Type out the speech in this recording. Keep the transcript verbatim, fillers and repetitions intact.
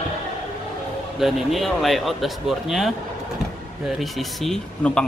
Dan ini layout dashboardnya dari sisi penumpang.